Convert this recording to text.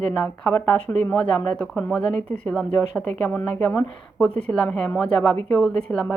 যে না, খাবারটা আসলেই মজা। আমরা এতক্ষণ মজা নিতেছিলাম যে ওর সাথে কেমন না কেমন বলতেছিলাম, হ্যাঁ মজা। বাবিকেও বলতেছিলাম।